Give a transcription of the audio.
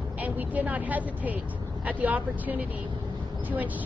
And we did not hesitate at the opportunity to ensure.